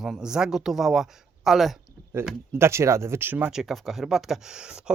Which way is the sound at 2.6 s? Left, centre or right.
Right.